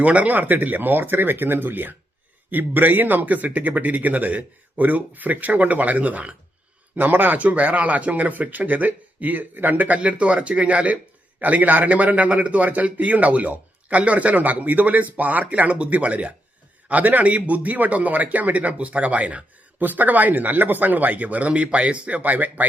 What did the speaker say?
Funeral നടത്തിയിട്ടില്ല, mortuary വെക്കുന്നതിന് തുല്യ. ഈ ബ്രെയിൻ നമുക്ക് സൃഷ്ടിക്കപ്പെട്ടിരിക്കുന്നത് ഒരു ഫ്രിക്ഷൻ കൊണ്ട് വളരുന്നതാണ്. നമ്മുടെ ആശും വേറെ ആളാശും ഇങ്ങനെ ഫ്രിക്ഷൻ ചെയ്ത് ഈ രണ്ട് കല്ലെടുത്ത് ഉരച്ചു കഴിഞ്ഞാൽ, അല്ലെങ്കിൽ അരണിമരം രണ്ടെണ്ണം എടുത്ത് ഉരച്ചാൽ തീ ഉണ്ടാവുമല്ലോ, കല്ലുരച്ചാൽ ഉണ്ടാകും. ഇതുപോലെ സ്പാർക്കിലാണ് ബുദ്ധി വളരുക. അതിനാണ് ഈ ബുദ്ധിയുമായിട്ടൊന്ന് ഉരയ്ക്കാൻ വേണ്ടിയിട്ടാണ് പുസ്തക വായന. പുസ്തക വായന നല്ല പുസ്തകങ്ങൾ വായിക്കുക. വെറും ഈ പഴയ